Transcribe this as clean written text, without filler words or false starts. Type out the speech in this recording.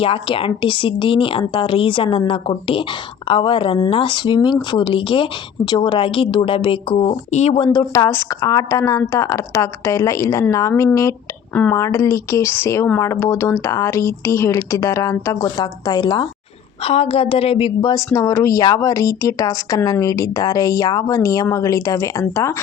ಯಾಕೆ ಅಂಟಿಸಿದ್ದೀನಿ ಅಂತ ರೀಸನನ್ನು ಕೊಟ್ಟು ಅವರನ್ನು ಸ್ವಿಮ್ಮಿಂಗ್ ಪೂಲಿಗೆ ಜೋರಾಗಿ ದೂಡಬೇಕು. ಈ ಒಂದು ಟಾಸ್ಕ್ ಆಟನ ಅಂತ ಅರ್ಥ ಆಗ್ತಾ ಇಲ್ಲ, ಇಲ್ಲ ನಾಮಿನೇಟ್ ಮಾಡಲಿಕ್ಕೆ ಸೇವ್ ಮಾಡ್ಬೋದು ಅಂತ ಆ ರೀತಿ ಹೇಳ್ತಿದ್ದಾರಾ ಅಂತ ಗೊತ್ತಾಗ್ತಾ ಇಲ್ಲ. ಹಾಗಾದರೆ ಬಿಗ್ ಬಾಸ್ನವರು ಯಾವ ರೀತಿ ಟಾಸ್ಕನ್ನು ನೀಡಿದ್ದಾರೆ, ಯಾವ ನಿಯಮಗಳಿದ್ದಾವೆ ಅಂತ.